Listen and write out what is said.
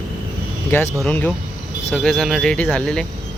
Gas भरून घेऊ. सगळेजण रेडी झालेले.